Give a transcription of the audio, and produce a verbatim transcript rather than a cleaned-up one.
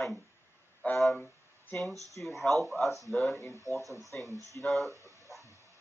Um, tends to help us learn important things. You know,